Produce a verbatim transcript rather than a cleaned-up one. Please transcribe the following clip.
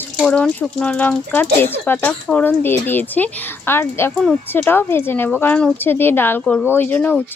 ফোড়ন, শুকনো লঙ্কা, তেজপাতা ফোড়ন দিয়ে দিয়েছি। আর এখন উচ্ছেটাও ভেজে নেব, কারণ উচ্ছে দিয়ে ডাল করব, ওই জন্য উচ্ছে।